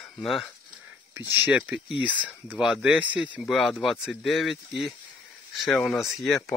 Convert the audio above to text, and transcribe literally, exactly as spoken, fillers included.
На підщепі ІС два десять, Б А двадцять дев'ять і ще у нас є.